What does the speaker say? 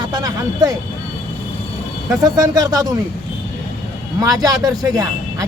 हाताने हाणतंय, कसं सहन करता तुम्ही? माझे आदर्श घ्या.